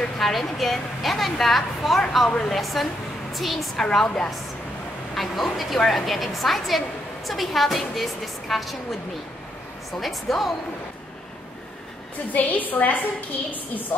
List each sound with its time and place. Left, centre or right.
0.2 s a woman's voice: centre
3.7 s a woman's voice: centre
5.1 s a woman's voice: centre
9.9 s a woman's voice: centre
12.3 s a woman's voice: left